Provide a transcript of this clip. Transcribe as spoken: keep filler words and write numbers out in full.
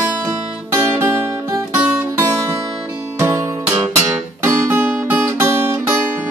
(no speech)